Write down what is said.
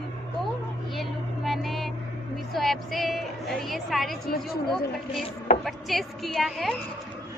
को। ये लुक मैंने मीशो ऐप से ये सारी चीज़ों को परचेस किया है।